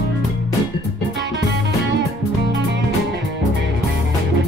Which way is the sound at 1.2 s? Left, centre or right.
Right.